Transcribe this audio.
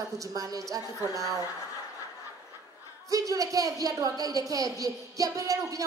Kujimanage aki for now. Video reke thiĩ, andũ a Ngai, reke thiĩ. Ngĩambĩrĩria rĩu nginya.